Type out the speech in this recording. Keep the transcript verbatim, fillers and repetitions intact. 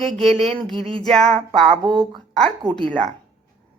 গেলেন গিরিজা, পাবক আর কুটিলা।